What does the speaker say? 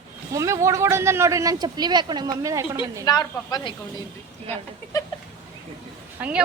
Mummy ಓಡ್ ಓಡ್ ಅಂದ ನೋಡ್ರಿ, ನಾನು ಚಪ್ಪಲಿ ಬಿ ಹಾಕೊಂಡು ಮಮ್ಮಿ ಹಾಕೊಂಡು ಬಂದೆ. ನಾ ಅವ್ರ ಪಪ್ಪದ ಹಾಕೊಂಡೇನ್ರಿ. ಹಂಗೆ.